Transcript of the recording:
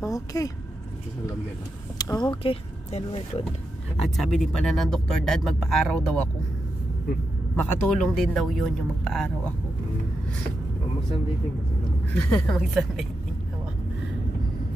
Okay. Just alam nila. Okay. Then we're good. At sabi din pala ng Dr. Dad, magpa-araw daw ako. Makatulong din daw yun yung magpa-araw ako. Oh, mag-sunbathing kasi. Mag-sunbathing daw ako.